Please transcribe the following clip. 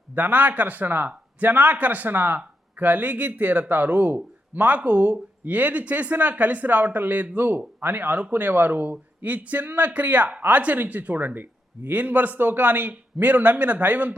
ధనాకర్షణ, జనాకర్షణ కలిగి తీరతారు. మాకు ఏది చేసినా కలిసి రావటం లేదు అని అనుకునేవారు ఈ చిన్న క్రియ ఆచరించి చూడండి. యూనివర్స్తో కానీ మీరు నమ్మిన దైవంతో.